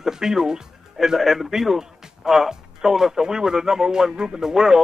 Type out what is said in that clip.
The Beatles, and the Beatles told us that we were the number one group in the world.